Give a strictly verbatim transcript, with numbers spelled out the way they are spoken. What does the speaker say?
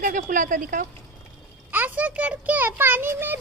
करके फुलाता दिखाओ। ऐसे करके पानी में।